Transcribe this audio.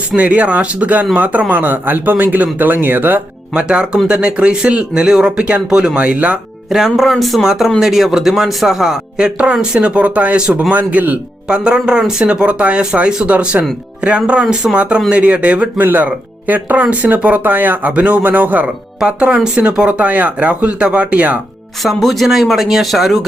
നേടിയ റാഷിദ് ഖാൻ മാത്രമാണ് അല്പമെങ്കിലും തിളങ്ങിയത്. മറ്റാർക്കും തന്നെ ക്രീസിൽ നിലയുറപ്പിക്കാൻ പോലുമായില്ല. 2 റൺസ് മാത്രം നേടിയ വൃദ്ധിമാൻ സാഹ, 8 റൺസിന് പുറത്തായ ശുഭ്മാൻ ഗിൽ, 12 റൺസിന് പുറത്തായ സായ് സുദർശൻ, 2 റൺസ് മാത്രം നേടിയ ഡേവിഡ് മില്ലർ, 8 റൺസിന് പുറത്തായ അഭിനവ് മനോഹർ, 10 റൺസിന് പുറത്തായ രാഹുൽ തെവാട്ടിയ, സംപൂജ്യനായി മടങ്ങിയ ഷാരൂഖ്.